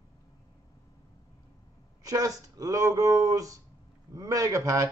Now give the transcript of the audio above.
Chest logos, Mega Patch.